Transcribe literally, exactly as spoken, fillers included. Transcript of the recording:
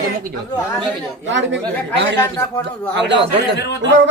મૂકી દો. ગાડી મૂકી દો.